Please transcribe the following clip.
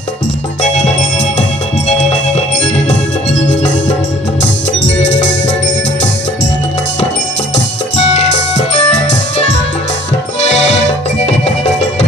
(no speech)